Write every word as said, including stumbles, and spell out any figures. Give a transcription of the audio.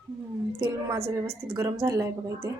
तेल माझं व्यवस्थित गरम झालं आहे बघा इथे.